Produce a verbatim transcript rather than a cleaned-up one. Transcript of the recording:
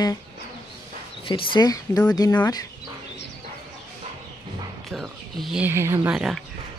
फिर से दो दिन और। तो ये है हमारा।